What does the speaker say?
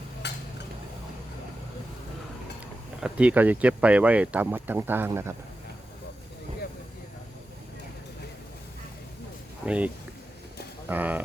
อัฐิก็จะเก็บไปไว้ตามวัดต่างๆนะครับ ใน